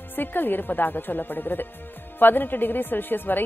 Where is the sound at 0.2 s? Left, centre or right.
Left.